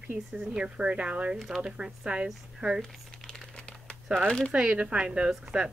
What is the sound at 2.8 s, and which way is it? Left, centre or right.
Crumpling, centre.